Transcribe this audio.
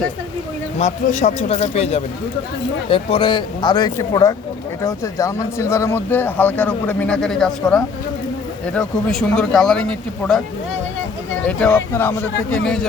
মাত্র 700 টাকা পেয়ে যাবেন। এরপরে আরও একটি প্রোডাক্ট, এটা হচ্ছে জার্মান সিলভারের মধ্যে হালকার উপরে মিনাকারি কাজ করা। এটাও খুবই সুন্দর কালারিং একটি প্রোডাক্ট। এটাও আপনারা আমাদের থেকে নিয়ে যাবেন।